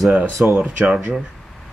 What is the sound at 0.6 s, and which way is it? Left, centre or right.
Speech, centre.